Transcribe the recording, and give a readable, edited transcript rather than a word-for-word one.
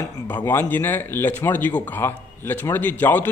भगवान जी ने लक्ष्मण जी को कहा, लक्ष्मण जी जाओ तो।